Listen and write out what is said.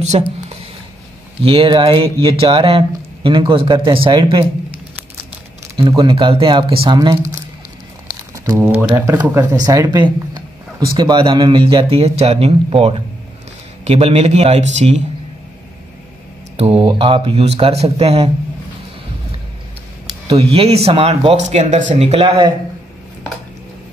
ये राय, ये चार हैं, इनको करते हैं साइड पे, इनको निकालते हैं आपके सामने। तो रैपर को करते हैं साइड पे। उसके बाद हमें मिल जाती है charging port, cable मिल गई टाइप सी, तो आप यूज़ कर सकते हैं। तो यही सामान बॉक्स के अंदर से निकला है।